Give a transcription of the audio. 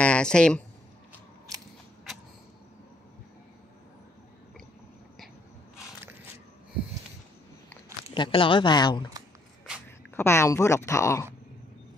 Xem là cái lối vào có ba ông Phước Lộc Thọ.